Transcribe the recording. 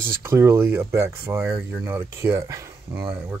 This is clearly a backfire. You're not a kit. All right, we're